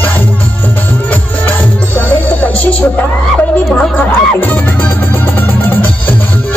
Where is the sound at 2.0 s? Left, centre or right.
Left.